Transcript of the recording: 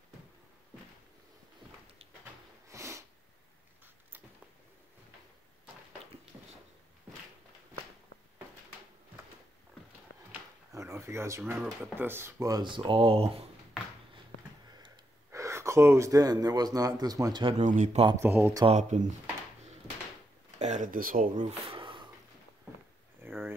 I don't know if you guys remember, but this was all closed in. There was not this much headroom. He popped the whole top and added this whole roof area.